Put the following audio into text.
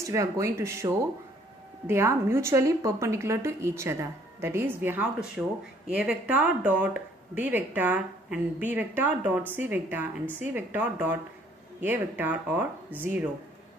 We are going to show they are mutually perpendicular to each other. That is, we have to show A vector dot B vector and B vector dot C vector and C vector dot A vector are 0.